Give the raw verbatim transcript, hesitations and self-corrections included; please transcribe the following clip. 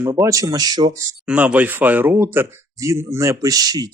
Ми бачимо, що на Wi-Fi роутер він не пищить.